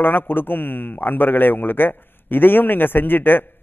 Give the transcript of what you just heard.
பலனை கொடுக்கும் அன்பர்களே. உங்களுக்கு இதையும் நீங்கள் செஞ்சுட்டு.